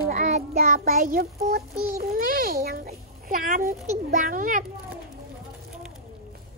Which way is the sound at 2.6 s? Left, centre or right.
Right.